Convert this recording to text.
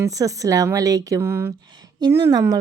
അസ്സലാമു അലൈക്കും. ഇന്ന് നമ്മൾ